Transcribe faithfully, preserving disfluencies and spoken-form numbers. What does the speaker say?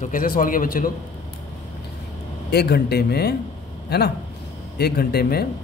तो कैसे सॉल्व किया बच्चे लोग, एक घंटे में, है ना, एक घंटे में।